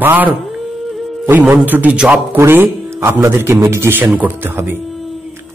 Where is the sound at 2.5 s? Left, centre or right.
Right.